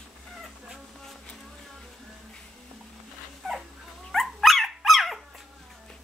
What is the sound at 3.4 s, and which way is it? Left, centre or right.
Dog, centre.